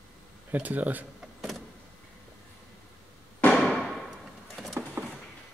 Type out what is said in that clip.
Jetzt ist aus.